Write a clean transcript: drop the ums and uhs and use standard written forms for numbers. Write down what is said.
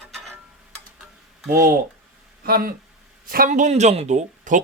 뭐 한 3분 정도 더.